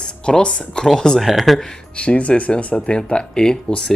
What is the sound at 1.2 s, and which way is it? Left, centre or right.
Speech, centre.